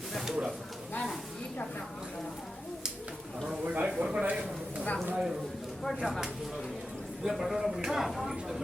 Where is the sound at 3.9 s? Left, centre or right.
Right.